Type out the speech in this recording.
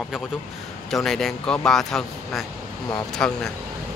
Nha cô chú. Chậu này đang có 3 thân này, một thân nè.